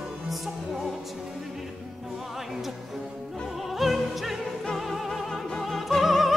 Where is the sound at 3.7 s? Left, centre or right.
Centre.